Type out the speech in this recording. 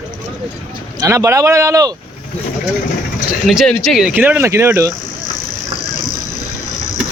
అన్న బడా బడా కాలు. నిచ్చే నిచ్చే, కింద పెట్టు, కింద పెట్టు.